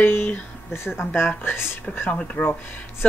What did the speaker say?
I'm back with Super Comic Girl. So